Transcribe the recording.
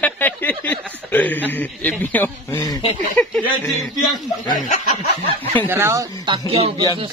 Ibiyo. Ya, Jingpiang. Taraw, Takyong versus.